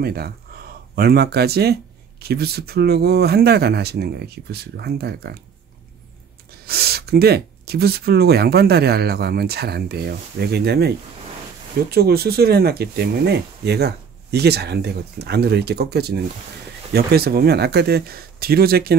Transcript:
합니다. 얼마까지? 기부스 풀르고 한 달간 하시는 거예요. 기부스로 한 달간. 근데 기부스 풀르고 양반다리 하려고 하면 잘 안 돼요. 왜 그러냐면 이쪽을 수술을 해놨기 때문에 얘가 이게 잘 안 되거든. 안으로 이렇게 꺾여지는 거. 옆에서 보면 아까 뒤로 제끼는.